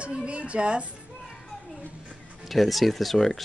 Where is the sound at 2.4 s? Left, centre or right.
Centre.